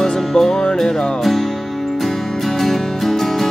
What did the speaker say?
Wasn't born at all.